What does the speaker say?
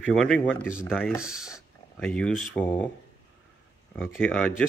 If you're wondering what these dice are used for, okay, just